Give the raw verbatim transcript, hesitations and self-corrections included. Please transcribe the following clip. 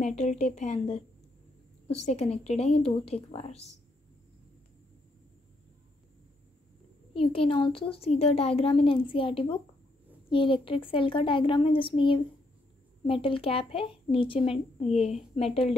Metal tip है अंदर, उससे कनेक्टेड है ये दो thick wires. You can also see the diagram in N C E R T book. ये इलेक्ट्रिक सेल का डायग्राम है जिसमें ये मेटल कैप है, नीचे में ये मेटल।